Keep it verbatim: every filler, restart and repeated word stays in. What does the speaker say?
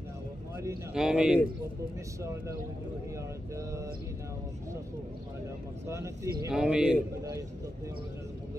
ومالنا. آمين. وطمس على وجوه أعدائنا وامسخهم على مكانتهم. آمين. ولا يستطيعون المضي.